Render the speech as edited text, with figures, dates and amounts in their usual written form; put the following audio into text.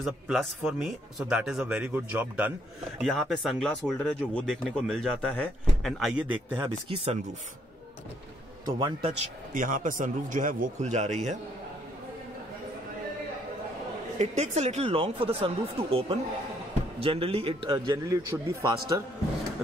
Is a plus for me, so that is a very good job done. यहाँ पे sunglass holder है जो वो देखने को मिल जाता है। एंड आइए देखते हैं अब इसकी सनरूफ। तो वन टच यहाँ पे सनरूफ जो है वो खुल जा रही है। It takes a little long for the sunroof to open. Generally it should be faster.